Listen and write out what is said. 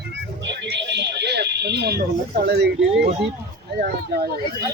প্রদীপ।